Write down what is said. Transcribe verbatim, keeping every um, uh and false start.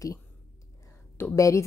की। तो बेरीज।